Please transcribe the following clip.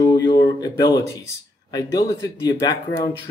Your abilities. I deleted the background.